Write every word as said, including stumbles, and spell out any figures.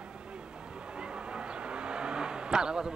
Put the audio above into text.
Una cosa.